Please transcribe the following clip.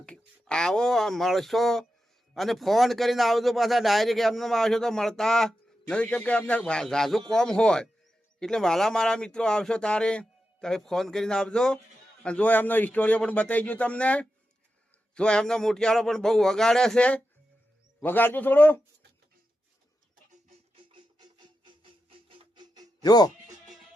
આવો, મળશો અને ફોન કરીને આવજો પાછા. ડાયરેક્ટ એમને આવશો તો મળતા નથી, કેમ કે અમને ઝાઝું કોમ હોય. એટલે વાલા મારા મિત્રો આવશો તારે તમે ફોન કરીને આવજો. અને જો એમનો સ્ટોરીઓ પણ બતાવી ગયું તમને. જો એમનો મોટિયારો પણ બહુ વગાડે છે, વગાડજો થોડો. જો.